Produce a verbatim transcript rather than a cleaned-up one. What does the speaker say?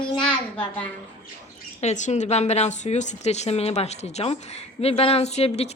Babam. Evet, şimdi ben Berensu'yu streçlemeye başlayacağım. Ve Berensu'ya bir iki